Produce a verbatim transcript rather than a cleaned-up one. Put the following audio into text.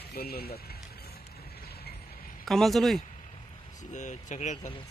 दोन दोन दात. कामाला चालू आहे? छकड्याला चालू.